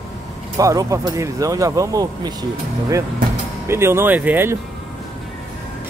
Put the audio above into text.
Parou para fazer revisão, já vamos mexer, tá vendo? O pneu não é velho.